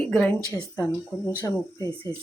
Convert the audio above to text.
Grind చేస్తాను. కొంచెం ఉప్పు వేసేసి.